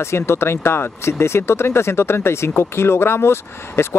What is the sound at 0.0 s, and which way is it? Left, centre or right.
Speech, left.